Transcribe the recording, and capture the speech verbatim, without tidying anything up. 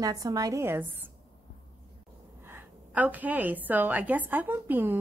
At some ideas. Okay, so I guess I won't be